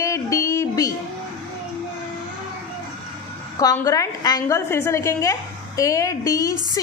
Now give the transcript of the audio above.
ADB congruent angle फिर से लिखेंगे ADC।